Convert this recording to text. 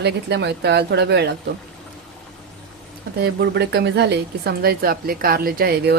घेतल्यामुळे तळायला थोडा वेळ लागतो. आता हे बुडबुडे कमी झाले की समजायचं आपले कारले जे आहे.